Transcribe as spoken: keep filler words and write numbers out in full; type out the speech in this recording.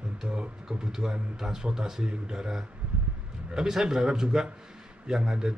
Untuk kebutuhan transportasi udara. Oke. Tapi saya berharap juga yang ada.